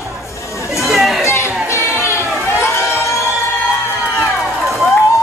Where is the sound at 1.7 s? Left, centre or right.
Left.